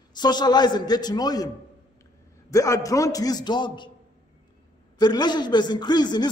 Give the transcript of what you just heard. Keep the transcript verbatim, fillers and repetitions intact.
Socialize and get to know him. They are drawn to his dog. The relationship has increased in his